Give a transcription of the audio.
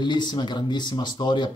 Bellissima, grandissima storia.